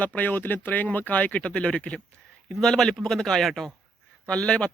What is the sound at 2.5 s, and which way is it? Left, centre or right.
Speech, centre.